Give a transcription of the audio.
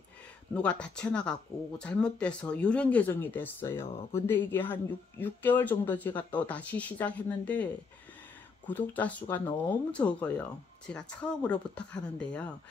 누가 다쳐나갖고 잘못돼서 유령 계정이 됐어요. 근데 이게 한 6개월 정도 제가 또 다시 시작했는데 구독자 수가 너무 적어요. 제가 처음으로 부탁하는데요.